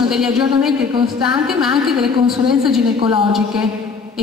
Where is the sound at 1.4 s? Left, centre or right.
Centre.